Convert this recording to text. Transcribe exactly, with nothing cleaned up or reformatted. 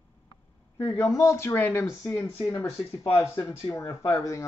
Here you go, multi-random C N C number sixty-five seventeen. We're gonna fire everything up.